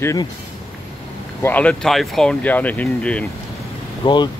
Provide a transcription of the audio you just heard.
Hin, wo alle Thai-Frauen gerne hingehen. Gold.